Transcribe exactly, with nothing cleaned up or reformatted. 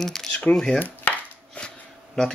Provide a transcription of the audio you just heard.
Screw here. Nothing.